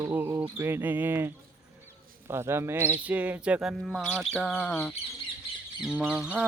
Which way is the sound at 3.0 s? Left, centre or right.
Centre.